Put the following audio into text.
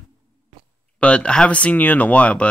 But I haven't seen you in a while, but.